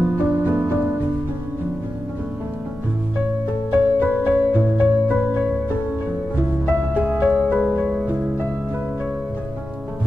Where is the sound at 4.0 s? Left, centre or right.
Right.